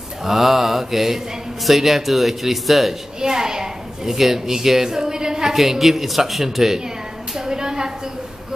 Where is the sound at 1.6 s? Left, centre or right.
Centre.